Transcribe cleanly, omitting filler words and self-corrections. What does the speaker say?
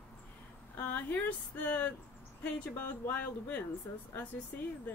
Here's the page about wild winds. As you see,